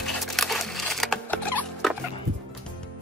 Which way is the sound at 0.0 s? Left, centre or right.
Centre.